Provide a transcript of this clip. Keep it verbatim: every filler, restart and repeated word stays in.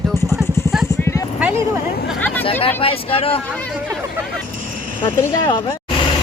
ખાઈ લીધું બધા? સક્રિફાઈસ કરો. ભત્રીજા હવે.